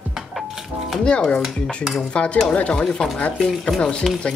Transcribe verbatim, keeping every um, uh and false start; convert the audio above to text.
咁啲牛油完全融化之後咧，就可以放埋一邊，咁就先整。